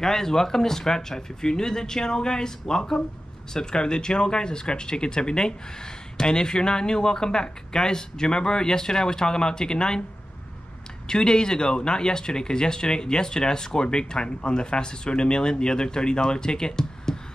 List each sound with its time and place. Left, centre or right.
0.0 s speech: centre
11.1 s speech: centre